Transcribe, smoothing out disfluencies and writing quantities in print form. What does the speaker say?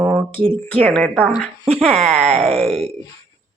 നോക്കിയിരിക്കുകയാണ് കേട്ടോ.